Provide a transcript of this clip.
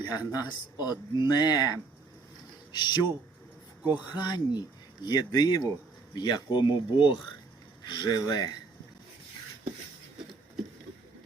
Для нас одне, що в коханні є диво, в якому Бог живе.